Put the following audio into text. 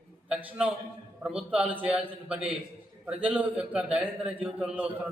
తక్షణం ప్రభుత్వాలు చేయాల్సిన పని ప్రజల యొక్క దైనందిన జీవితంలో వస్తున్న.